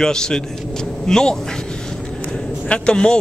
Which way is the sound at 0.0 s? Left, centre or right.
Centre.